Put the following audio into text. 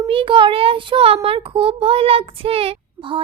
তুমি ঘরে আসো, আমার খুব ভয় লাগছে। ভয়।